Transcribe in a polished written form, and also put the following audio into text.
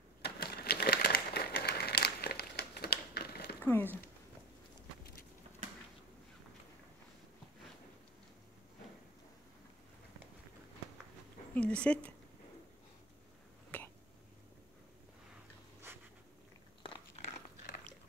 Come here, Yuzu. Yuzu, sit. Okay.